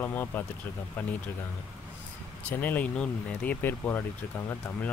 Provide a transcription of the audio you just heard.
பார்த்துட்ருக்காங்க, பண்ணிகிட்ருக்காங்க. சென்னையில் இன்னும் நிறைய பேர் போராடிட்டுருக்காங்க. தமிழ்நாடு.